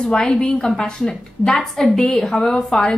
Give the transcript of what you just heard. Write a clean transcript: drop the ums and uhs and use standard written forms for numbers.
While being compassionate. That's a day, however far.